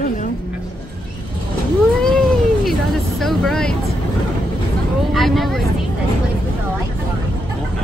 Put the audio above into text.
Don't know. Whee! That is so bright. Holy I've never moly. seen this place with the lights on.